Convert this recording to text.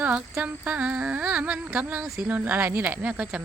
ดอกจำปา มันกำลังสิหล่นอะไรนี่แหละแม่ก็จำ